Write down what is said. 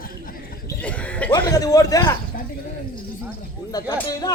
ஓட்டு கதை ஓடுதே. இந்த கட்டையை தான்.